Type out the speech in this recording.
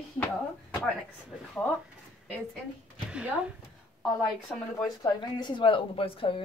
Here, right next to the cot, is in here are like some of the boys' clothing. This is where all the boys' clothing.